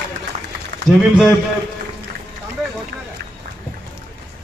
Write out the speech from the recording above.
जय Bhim साहेब.